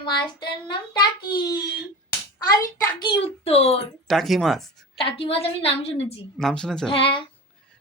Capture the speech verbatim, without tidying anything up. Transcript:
মাছটার নাম টাকি। আমি টাকি উত্তর। টাকি মাছ। টাকি মাছ আমি নাম শুনেছি। নাম শুনেছ? হ্যাঁ।